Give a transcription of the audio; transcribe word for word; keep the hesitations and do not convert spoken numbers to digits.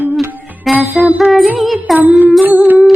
రసభరితము.